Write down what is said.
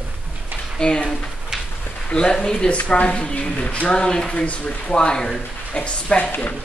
And let me describe to you the journal entries required, expected.